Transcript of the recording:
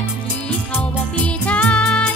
ผีเข้าบ่พี่ชาย